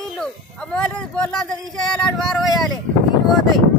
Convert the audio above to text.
నీళ్ళు ఆ మొదలు బొల్లు అంతా తీసేయాలి, ఆడు వారు పోయాలి, నీళ్ళు పోతాయి.